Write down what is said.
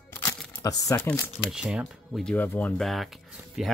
A second Machamp. We do have one back. If you